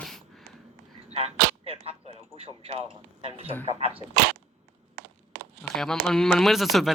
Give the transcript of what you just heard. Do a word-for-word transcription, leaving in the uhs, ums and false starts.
ฮะเกิดภาพสวยแล้วผู้ชมชอบครับท่านผู้ชมชอบภาพสวย โอเคมันมันมันมืดสุดๆไป